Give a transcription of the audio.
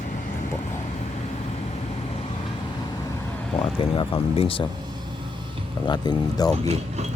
Yan po. Kung atun nga kambing, so, kag atun doggy.